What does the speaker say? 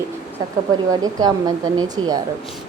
ചക്ക പരിപാടിയൊക്കെ അമ്മ തന്നെ ചെയ്യാറ്.